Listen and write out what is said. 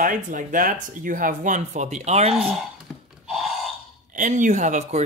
Sides like that. You have one for the arms, and you have, of course,